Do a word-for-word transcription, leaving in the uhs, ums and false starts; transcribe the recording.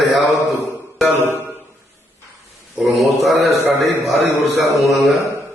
యావత్తు ఒక మోస్తారుగా స్టార్ట్ అయ్యి భారీ వర్షాల మూలంగా.